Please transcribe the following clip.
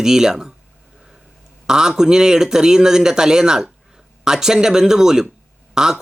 സ്ഥിതിയിലാണ്. ആ കുഞ്ഞിനെ എടുത്തെറിയുന്നതിന്റെ തലേന്നാൾ അച്ഛന്റെ ബന്ധു പോലും ആ